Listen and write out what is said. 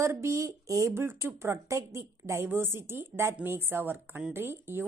Be able to protect the diversity that makes our country.